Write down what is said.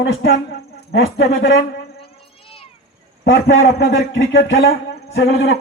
অনুষ্ঠান, বস্ত্র বিতরণ, তারপর আপনাদের ক্রিকেট খেলা, সেগুলো যেন।